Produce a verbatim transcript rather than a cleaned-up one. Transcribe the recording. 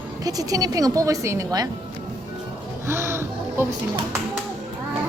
캐치 티니핑은 뽑을 수 있는 거야? 뽑을 수 있는 거야?